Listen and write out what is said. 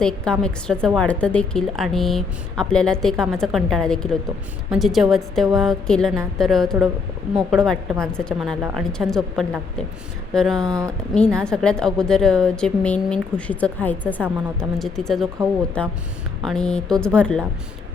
एक काम एक्स्ट्राचं वाढतं देखील आणि आपल्याला ते कामाचा कंटाळा देखील होतो. म्हणजे जेव्हाच तेव्हा केलं ना तर थोडं मोकळं वाटतं माणसाच्या मनाला आणि छान झोप पण लागते. तर मी ना सगळ्यात अगोदर जे मेन मेन खुशीचं खायचं सामान होता, म्हणजे तिचा जो खाऊ होता आणि तोच भरला.